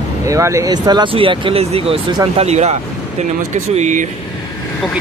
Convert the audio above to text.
Vale, esta es la subida que les digo, esto es Santa Librada. Tenemos que subir un poquito.